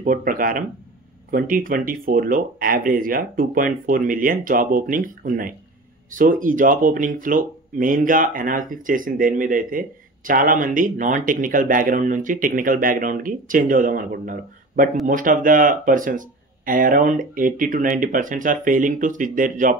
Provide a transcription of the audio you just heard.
Report ప్రకారం 2024లో యావరేజ్గా 2.4 million job openings ఉన్నాయి. సో ఈ జాబ్ ఓపెనింగ్స్లో మెయిన్గా అనాలిసిస్ చేసిన దేని మీద అయితే చాలామంది non technical background నుంచి టెక్నికల్ బ్యాక్గ్రౌండ్కి చేంజ్ అవుదాం అనుకుంటున్నారు. But most of the persons, around 80 to 90% are failing to switch their job.